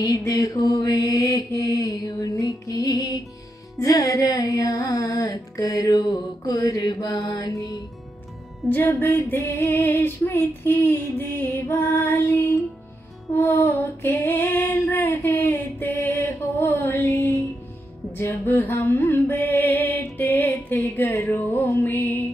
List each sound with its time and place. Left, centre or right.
0.0 s music: left
7.5 s music: left
8.6 s a sound: left
9.5 s music: left
11.6 s music: left
15.3 s a sound: left
18.9 s music: left
21.3 s music: left
21.8 s a sound: left